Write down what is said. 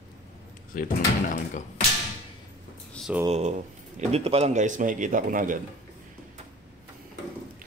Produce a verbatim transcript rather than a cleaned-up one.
So ito na hanapin ko. So, eh, dito pa lang guys, makikita ko na agad.